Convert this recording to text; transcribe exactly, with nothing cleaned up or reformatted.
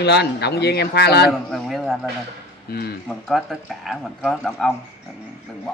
Lên, động viên em Khoa lên. Lên, lên, lên, lên. Ừ. Mình có tất cả, mình có đàn ông, đừng, đừng bỏ.